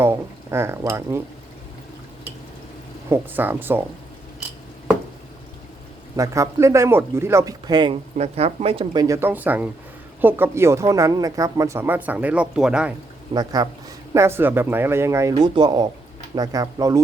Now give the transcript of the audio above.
2วางนี้6 3 2นะครับเล่นได้หมดอยู่ที่เราพลิกแพงนะครับ ไม่จำเป็นจะต้องสั่ง 6 กับเอี่ยวเท่านั้นนะครับ มันสามารถสั่งได้รอบตัวได้นะครับ หน้าเสือแบบไหนอะไรยังไงรู้ตัวออกนะครับ เรารู้